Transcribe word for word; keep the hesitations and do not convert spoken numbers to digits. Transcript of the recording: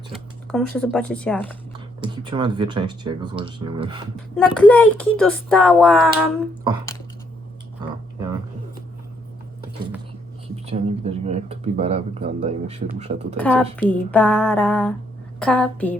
Tylko muszę zobaczyć jak. Ten hipcio ma dwie części, ja go złożyć nie umiem. Naklejki dostałam! O! A, ja mam takiego hi- hipcia, nie widać go, jak kapibara wygląda i mu się rusza tutaj coś. Kapibara, kapibara.